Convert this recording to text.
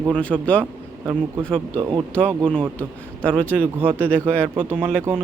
গৌণ শব্দ, তার মুখ্য শব্দ অর্থ, গৌণ অর্থ। তারপর হচ্ছে ঘতে দেখো, এরপর তোমার লেখা।